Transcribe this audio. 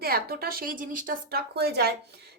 এতটা সেই জিনিসটা স্টাক হয়ে যায়।